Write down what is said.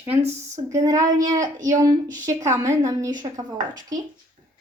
Więc generalnie ją siekamy na mniejsze kawałeczki.